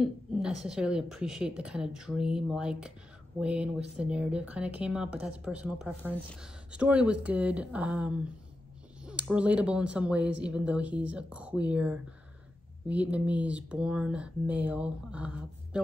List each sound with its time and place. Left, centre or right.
0.0 s speech: centre